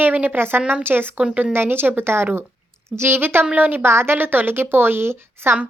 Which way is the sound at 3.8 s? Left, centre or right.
Right.